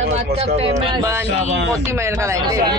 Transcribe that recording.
मोती महल का लाए थे।